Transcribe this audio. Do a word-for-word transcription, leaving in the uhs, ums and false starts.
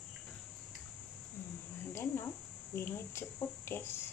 And then now we need to put this.